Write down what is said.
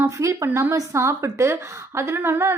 Feel பண்ணாமல் சாப்பிட்டு அதில் நல்லா.